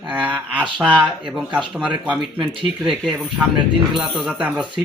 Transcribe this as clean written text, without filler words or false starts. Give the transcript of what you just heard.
আশা এবং কাস্টমারের কমিটমেন্ট ঠিক রেখে এবং সামনের দিনগুলোতে যাতে আমরা।